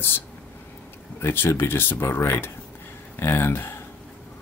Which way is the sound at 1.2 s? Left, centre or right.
Left.